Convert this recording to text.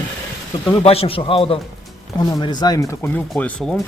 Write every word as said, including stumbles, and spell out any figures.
Тобто ми бачимо, що гауда, вона нарізає таку мілкою соломкою.